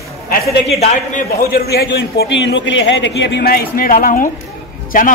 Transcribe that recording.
ऐसे देखिए डाइट में बहुत जरूरी है जो प्रोटीन इन लोगों के लिए है। देखिए अभी मैं इसमें डाला हूँ चना।